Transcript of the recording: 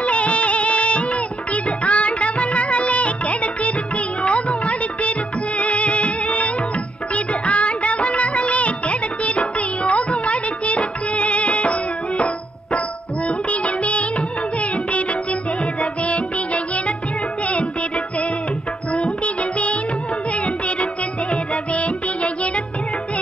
இது ஆண்டவனாலே கிடைச்சிருக்கு, யோகம் அடிச்சிருக்கு. இது ஆண்டவனாலே கிடைச்சிருக்கு, யோகம் அடிச்சிருக்கு. தூண்டியில் மீனும் விழுந்திருக்கு, சேர வேண்டிய இடத்தில் சேர்ந்திருக்கு. தூண்டியில் மீனும் விழுந்திருக்கு, சேர வேண்டிய இடத்தில்.